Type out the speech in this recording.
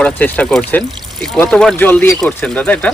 করার চেষ্টা করছেন। এই কতবার জল দিয়ে করছেন দাদা এটা?